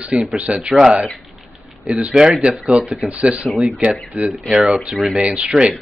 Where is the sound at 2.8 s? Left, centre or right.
Right.